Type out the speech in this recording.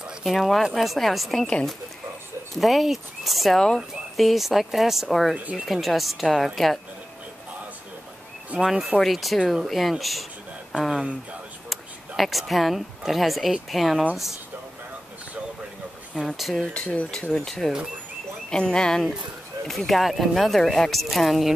You know what, Leslie? I was thinking, they sell these like this, or you can just get 142-inch XPen that has 8 panels. You know, 2, 2, 2, and 2. And then if you got another XPen, you